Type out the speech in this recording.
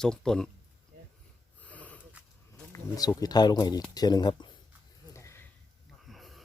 ทรงต้น มันสุกที่ท้ายลงให้อีกเทียหนึ่งครับ